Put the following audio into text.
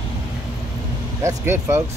That's good, folks.